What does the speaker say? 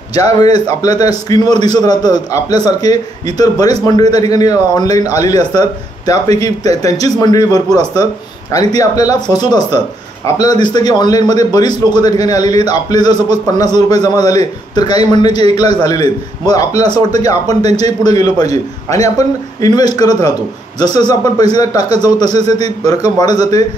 ज्या वेळेस आपल्या त्या स्क्रीनवर दिसत राहतं, आपल्यासारखे इतर बरेच मंडळी त्या ठिकाणी ऑनलाईन आलेली असतात, त्यापैकी त्यांचीच मंडळी भरपूर असतात आणि ती आपल्याला फसवत असतात. आपल्याला दिसतं की ऑनलाईनमध्ये बरीच लोकं त्या ठिकाणी आलेली आहेत. आपले जर सपोज 50,000 रुपये जमा झाले तर काही मंडळीचे 1 लाख झालेले आहेत. मग आपल्याला असं वाटतं की आपण त्यांच्याही पुढे गेलो पाहिजे आणि आपण इन्व्हेस्ट करत राहतो. जसं जसं आपण पैसे टाकत जाऊ तसे तसे ती रक्कम वाढत जाते.